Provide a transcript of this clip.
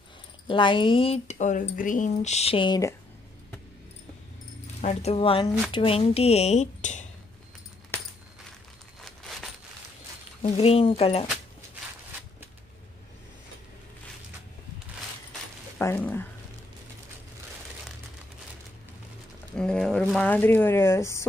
Light ஒரு green shade. அடுத்து 128 green colour பாருங்க. இந்த ஒரு மாதிரி ஒரு.